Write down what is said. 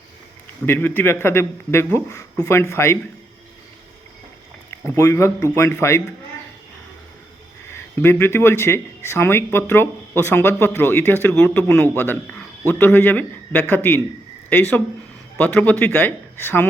বিবৃতি ব্যাখ্যা দেখব 2.5, উপবিভাগ 2.5। বিবৃতি বলছে সাময়িক পত্র ও সংবাদপত্র ইতিহাসের গুরুত্বপূর্ণ উপাদান। উত্তর হয়ে যাবে ব্যাখ্যা 3। এইসব পত্রপত্রিকায়।